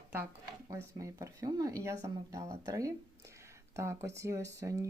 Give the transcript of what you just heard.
Так, ось мої парфюми. Я замовляла три. Так, оці ось.